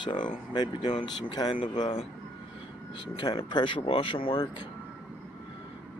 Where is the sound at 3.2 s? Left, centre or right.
Left.